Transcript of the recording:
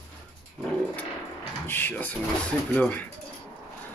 Вот. Сейчас я насыплю.